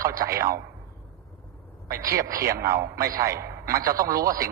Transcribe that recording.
เข้าใจเอา ไปเทียบเคียงเอา ไม่ใช่ มันจะต้องรู้ว่าสิ่ง